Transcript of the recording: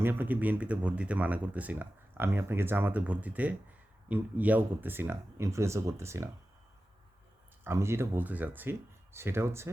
আমি আপনাকে বিএনপিতে ভোট দিতে মানা করতেছি না, আমি আপনাকে জামাতে ভোট দিতে ইয়াও করতেছি না, ইনফ্লুয়েন্সও করতেছি না। আমি যেটা বলতে চাচ্ছি সেটা হচ্ছে।